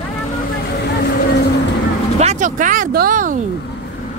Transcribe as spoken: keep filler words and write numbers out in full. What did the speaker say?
Va a chocar, don.